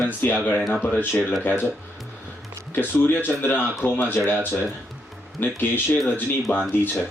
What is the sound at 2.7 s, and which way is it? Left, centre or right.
Speech, left.